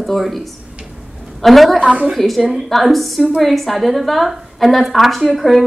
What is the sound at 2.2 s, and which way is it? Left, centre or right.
A woman's voice, centre.